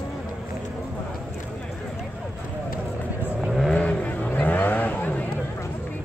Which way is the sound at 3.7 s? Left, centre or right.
Left.